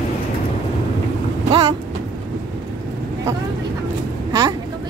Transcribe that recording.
Có không? Hả?